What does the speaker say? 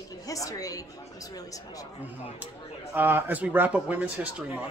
History was really special. As we wrap up Women's History Month,